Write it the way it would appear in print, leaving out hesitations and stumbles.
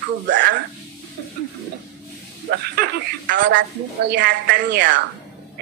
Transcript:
Bang. Auratnya kelihatan ya.